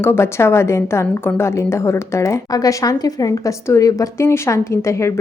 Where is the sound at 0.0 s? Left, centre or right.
Left.